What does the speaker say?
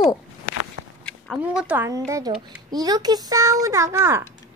아무것도 안 되죠. 이렇게 싸우다가.